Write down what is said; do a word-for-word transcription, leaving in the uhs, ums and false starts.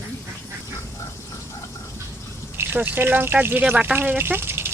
সর্ষে লঙ্কা জিরে বাটা হয়ে গেছে।